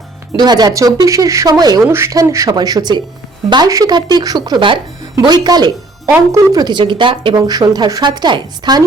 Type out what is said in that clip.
2024-এর সময়ে অনুষ্ঠান সময়সূচি। 22শে কার্তিক শুক্রবার বৈকালে অঙ্কন প্রতিযোগিতা এবং সন্ধ্যা 7টায় স্থানীয়।